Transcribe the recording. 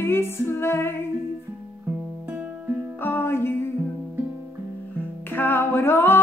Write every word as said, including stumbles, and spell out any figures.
Slave? Are you coward?